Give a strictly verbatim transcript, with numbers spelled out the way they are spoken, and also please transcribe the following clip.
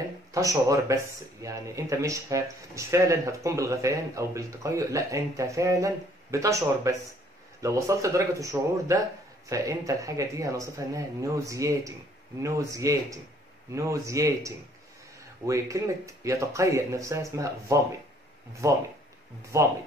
تشعر بس، يعني انت مش ه... مش فعلا هتقوم بالغثيان أو بالتقيؤ، لا، انت فعلا بتشعر بس. لو وصلت درجة الشعور ده فانت الحاجة دي هنصفها انها nauseating، nauseating، nauseating. وكلمة يتقيأ نفسها اسمها vomit، vomit، vomit.